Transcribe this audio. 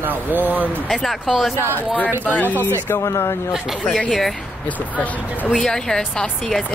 Not warm. It's not cold, it's not warm, but breeze going on, you know, it's refreshing. We are here. It's refreshing. We are here, so I'll see you guys.